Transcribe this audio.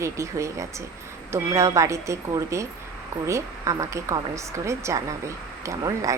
Ready হয়ে গেছে। তোমরাও বাড়িতে করবে, করে আমাকে কমেন্টস করে জানাবে কেমন লাগে।